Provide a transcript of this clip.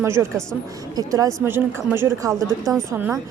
Majör kasım. Pectoralis majörü kaldırdıktan sonra.